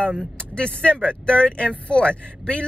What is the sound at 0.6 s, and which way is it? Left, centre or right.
Speech, left.